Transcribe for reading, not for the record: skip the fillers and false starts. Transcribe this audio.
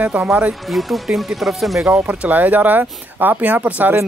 हैं तो हमारे यूट्यूब टीम की तरफ से मेगा ऑफर चलाया जा रहा है। आप यहाँ पर सारे।